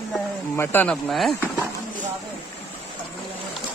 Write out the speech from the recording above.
Mutton अपना है।